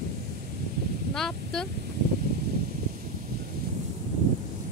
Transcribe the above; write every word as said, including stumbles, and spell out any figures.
Ne yaptın?